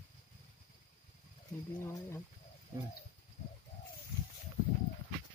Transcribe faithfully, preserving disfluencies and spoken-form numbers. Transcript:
Hindi na yan. Hmm.